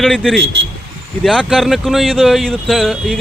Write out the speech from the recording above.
ಗಳಿದ್ದೀರಿ. ಇದು ಯಾವ ಕಾರಣಕ್ಕೂ ಇದು ಈಗ.